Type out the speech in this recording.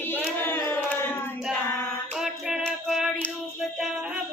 ભગવંતા. કઠણ કળયુગ.